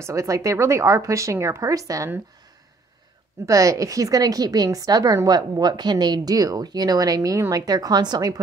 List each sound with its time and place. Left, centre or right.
0.0 s a woman's voice: right
3.4 s a woman's voice: right